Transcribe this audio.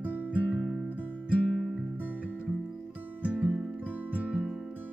(no speech)